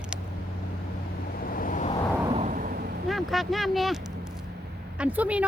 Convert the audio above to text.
งามคักงามแน่ อันซุมนี้